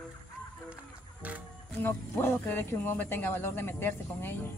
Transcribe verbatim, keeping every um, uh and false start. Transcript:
No puedo creer que un hombre tenga valor de meterse con ella.